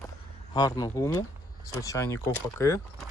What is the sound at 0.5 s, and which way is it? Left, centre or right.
Speech, centre.